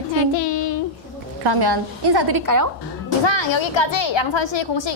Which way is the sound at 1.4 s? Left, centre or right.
Right.